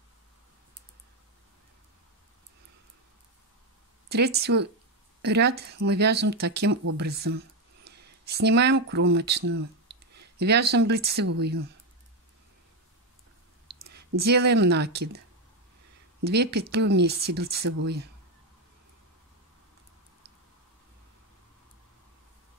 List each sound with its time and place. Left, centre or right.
4.1 s speech: right
7.0 s a sound: right
8.8 s speech: right
14.2 s speech: right
16.3 s speech: right